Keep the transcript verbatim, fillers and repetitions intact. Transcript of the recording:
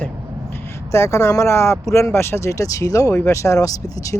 তো এখন আমার পুরান বাসা যেটা ছিল ওই বাসার অস্পিতি ছিল।